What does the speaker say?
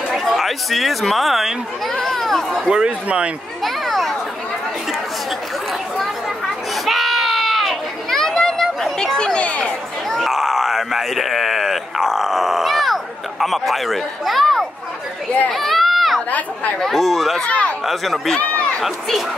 I see it's mine. No. Where is mine? No. No, no, no. I'm fixing it. I made it. No. I'm a pirate. No. Yeah. No. Oh, that's a pirate. Ooh, that's gonna be.